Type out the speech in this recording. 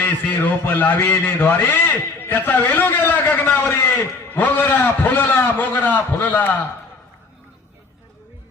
रोप la Vella द्वारी, त्याचा वेलू गेला गगनावरी, मोगरा फुलला, मोगरा फुलला.